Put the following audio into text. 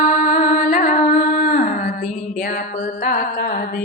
दिंड्या पताका.